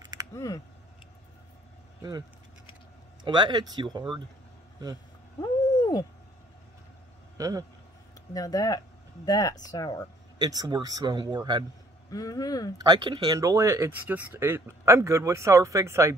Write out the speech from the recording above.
Well, that hits you hard. Ooh. Now that's sour. It's worse than a Warhead. Mm-hmm. I can handle it. It's just, I'm good with sour figs. I